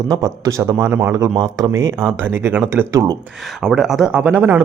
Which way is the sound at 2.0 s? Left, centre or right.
Right.